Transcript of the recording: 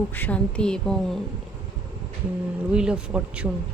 সুখ, শান্তি এবং হুইল অফ ফরচুন।